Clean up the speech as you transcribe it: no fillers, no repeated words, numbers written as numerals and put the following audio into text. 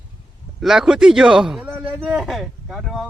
લા ખૂતી ગયો. પેલા લેજે કાઢવા.